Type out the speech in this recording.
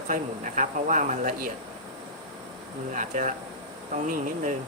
ค่อยๆหมุนนะครับ เพราะว่ามันละเอียด มืออาจจะต้องนิ่งนิดนึง